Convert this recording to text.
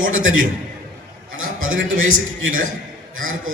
ஓட்ட தெரியும். ஆனால் 18 வயசுக்கு கீழே யாருக்கும்.